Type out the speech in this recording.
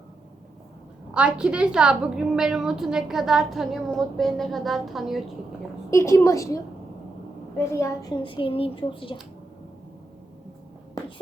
Arkadaşlar, bugün ben Umut'u ne kadar tanıyorum, Umut beni ne kadar tanıyor çekiyor. İlk kim başlıyor? Ver ya, şunu serinleyeyim, çok sıcak.